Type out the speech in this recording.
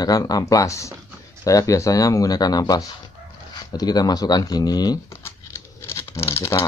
Menggunakan amplas. Saya biasanya menggunakan amplas. Jadi kita masukkan gini. Nah, kita